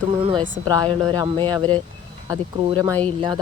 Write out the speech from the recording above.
3 വയസ്സ് പ്രായമുള്ള ഒരു അമ്മയെ അവർ അതിക്രൂരമായി.